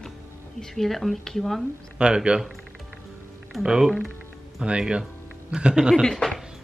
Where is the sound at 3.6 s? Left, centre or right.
Centre.